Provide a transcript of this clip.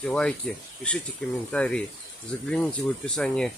Лайки, пишите комментарии, загляните в описание.